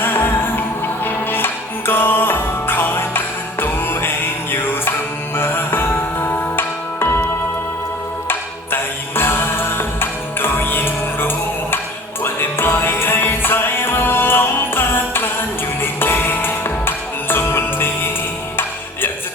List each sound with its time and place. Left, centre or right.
0.0 s music: left
8.3 s music: left